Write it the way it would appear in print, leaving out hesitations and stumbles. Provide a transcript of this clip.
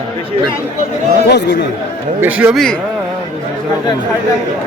বেশি হবি?